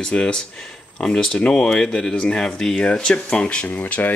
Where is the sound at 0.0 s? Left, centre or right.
Centre.